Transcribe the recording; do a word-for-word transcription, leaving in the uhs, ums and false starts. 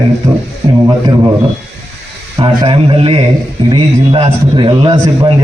ಆಗಿತ್ತು, ನಿಮ್ಗೆ ಗೊತ್ತಿರ್ಬೋದು. ಆ ಟೈಮ್ದಲ್ಲಿ ಇಡೀ ಜಿಲ್ಲಾ ಆಸ್ಪತ್ರೆ ಎಲ್ಲ ಸಿಬ್ಬಂದಿ.